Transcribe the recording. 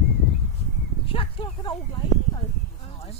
She acts like an old lady most of the time.